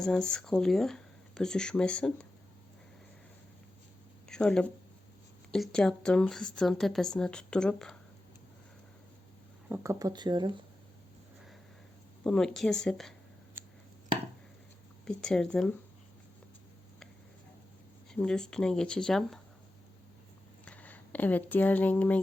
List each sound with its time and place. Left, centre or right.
0.0 s speech: centre
4.3 s speech: centre
9.6 s speech: centre
12.2 s speech: centre
15.0 s speech: centre
18.1 s speech: centre
20.7 s speech: centre